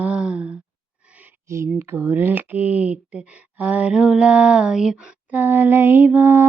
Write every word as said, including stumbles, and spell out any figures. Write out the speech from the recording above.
என் குரல் கேட்டு அருளாயோ தலைவா.